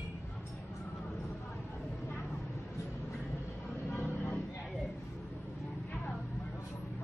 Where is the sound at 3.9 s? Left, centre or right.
Left.